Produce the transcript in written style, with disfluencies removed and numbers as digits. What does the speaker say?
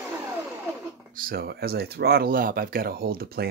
So as I throttle up, I've got to hold the plane.